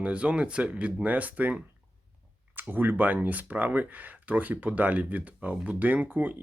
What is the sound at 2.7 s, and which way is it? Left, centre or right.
Speech, right.